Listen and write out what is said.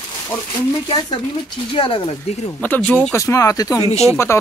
और उनमें क्या है, सभी में चीजें अलग अलग देख रहे हो, मतलब जो कस्टमर आते थे उनको पता।